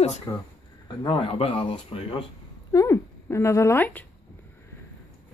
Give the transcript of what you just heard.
At night, I bet that looks pretty good. Oh, another light.